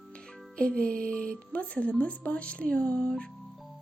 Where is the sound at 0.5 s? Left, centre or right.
Centre.